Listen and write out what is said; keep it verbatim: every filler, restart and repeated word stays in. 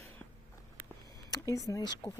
І знижку.